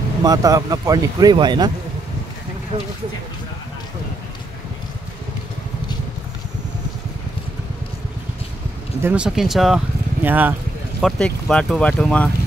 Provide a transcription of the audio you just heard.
त नपर्ने कुरै भएन। देख्न सकिन्छ यहाँ प्रत्येक बाटो बाटोमा।